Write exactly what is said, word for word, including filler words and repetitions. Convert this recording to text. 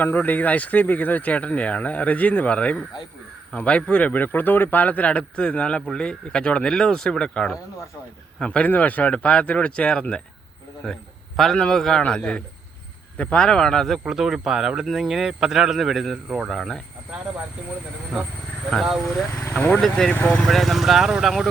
കണ്ടുകൊണ്ടിരിക്കുന്ന ഐസ്ക്രീം വിൽക്കുന്ന ഒരു ചേട്ടന്റെയാണ്, റെജി എന്ന് പറയും. ആ, വൈപ്പൂരെ വീട് കുളത്തുകൂടി പാലത്തിനടുത്ത് നിന്നാണ് പുള്ളി ഈ കച്ചവടം. എല്ലാ ദിവസവും ഇവിടെ കാണും. ആ, പതിനൊന്ന് വർഷമായിട്ട് പാലത്തിനോട് ചേർന്ന്. അതെ. പാലം നമുക്ക് കാണാം. ഇത് ഇത് പാലമാണ്, അത് കുളത്തുകൂടി പാലം. അവിടെ നിന്ന് ഇങ്ങനെ പത്തനാട് നിന്ന് വരുന്ന റോഡാണ്. അങ്ങോട്ട് തേടി പോകുമ്പോഴേ നമ്മുടെ ആ റോഡ് അങ്ങോട്ട്.